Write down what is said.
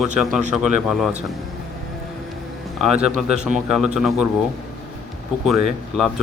করছি আপনারা সকলে ভালো আছেন। আজ আপনাদের সম্মুখে আলোচনা করব পুকুরে লাভজনক।